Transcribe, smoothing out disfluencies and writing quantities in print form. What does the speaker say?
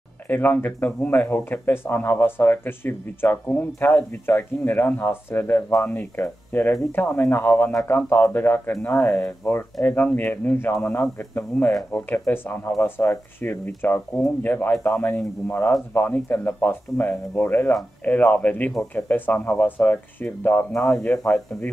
Էլլան գտնվում է հոգեպես անհավասարակշիռ վիճակում, թե այդ վիճակին նրան հասցրել է Վանիկը։ Երևի թե ամենահավանական տարբերակը նա է, որ Էլլան միևնույն ժամանակ գտնվում է հոգեպես անհավասարակշիռ վիճակում և այդ ամենին գումարած Վանիկն էլ նպաստում է, որ Էլլան էլ ավելի հոգեպես անհավասարակշիռ դառնա և հայտնվի։